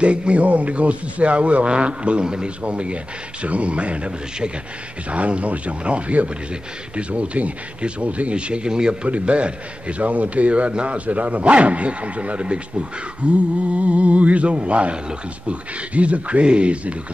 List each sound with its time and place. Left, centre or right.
0.0 s a man's voice: right